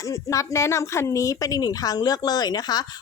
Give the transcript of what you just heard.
นัดแนะนำคันนี้เป็นอีกหนึ่งทางเลือกเลยนะคะ